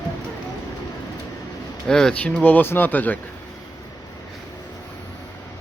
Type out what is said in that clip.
Evet, şimdi babasını atacak.